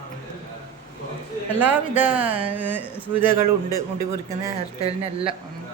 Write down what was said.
എല്ലാവിധ സുവിധകളും ഉണ്ട് മുടി മുറിക്കുന്ന ഹെയർ സ്റ്റൈലിനെല്ലാം.